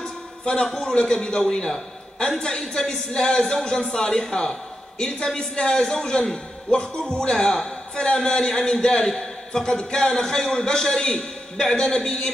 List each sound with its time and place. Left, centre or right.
0.5 s a man's voice: left